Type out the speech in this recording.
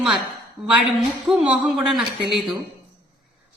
కుమార్ వాడి ముక్కు మోహం కూడా నాకు తెలీదు.